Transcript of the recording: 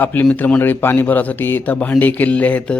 आपली मित्रमंडळी पाणी भरासाठी इथं भांडे केलेले आहेत.